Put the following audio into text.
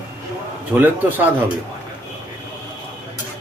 ঝোলের তো স্বাদ হবে।